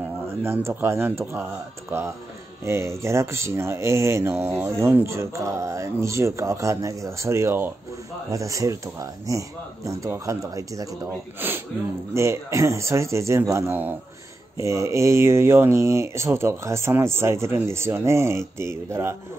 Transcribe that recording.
なんとかなんとかとか、ギャラクシーの A の40か20かわかんないけど、それを渡せるとかね、なんとかかんとか言ってたけど、うん、で、それって全部au 用にソフトがカスタマイズされてるんですよねって言うたら、